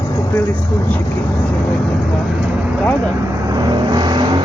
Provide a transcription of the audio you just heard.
Купили стульчики сьогодні два. Правда?